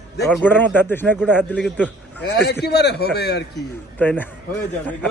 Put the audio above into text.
আবার গোড়ার মধ্যে হাত দিস না, গোড়া হাত দিলে কিন্তু একেবারে হবে আর কি, তাই না? হয়ে যাবে।